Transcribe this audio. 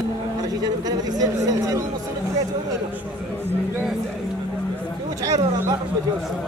راه جيت أنا تقريبا ديك ساعتين ونص ولا ثلاثة ولا هنا. وتعالوا راه باقي ما جاوش.